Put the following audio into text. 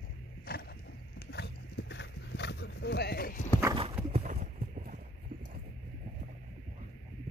Good boy.